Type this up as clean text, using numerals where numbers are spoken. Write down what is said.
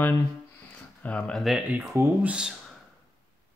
And that equals